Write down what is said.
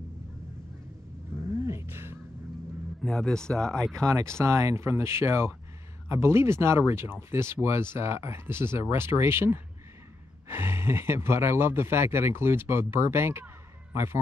All right. Now this iconic sign from the show, I believe is not original. This is a restoration, but I love the fact that it includes both Burbank, my former